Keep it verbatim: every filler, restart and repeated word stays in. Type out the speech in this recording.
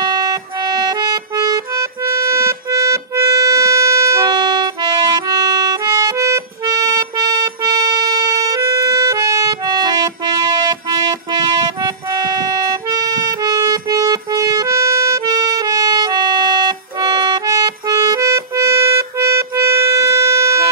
(no speech)